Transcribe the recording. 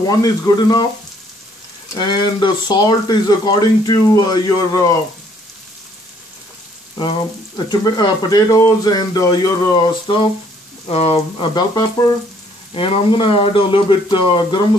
One is good enough. And salt is according to your potatoes and your stuff, bell pepper. And I'm gonna add a little bit garam.